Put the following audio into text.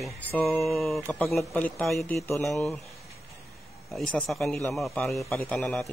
So kapag nagpalit tayo dito ng isa sa kanila mga pare, palitan na natin.